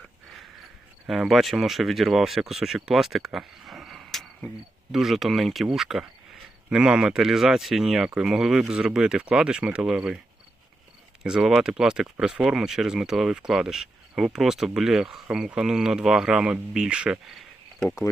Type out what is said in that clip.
Бачимо, що відірвався кусочок пластика. Дуже тоненькі вушка. Нема металізації ніякої. Могли б зробити вкладиш металевий і заливати пластик в прес-форму через металевий вкладиш. Або просто, бляха-муха, ну на 2 грами більше покладіть.